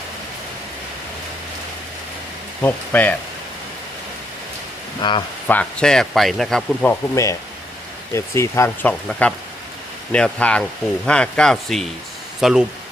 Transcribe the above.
68ฝากแชร์ไปนะครับ คุณพ่อคุณแม่ FC ทางช่องนะครับ แนวทางปู่594 สรุป